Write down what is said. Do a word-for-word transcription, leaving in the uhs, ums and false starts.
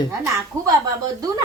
હા, નાખું બાબા, બધું.